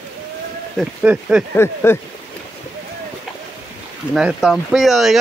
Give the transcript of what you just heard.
Una estampida de